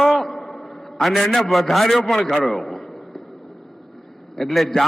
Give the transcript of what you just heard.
અને એને વધાર્યો પણ ખરો. એટલે.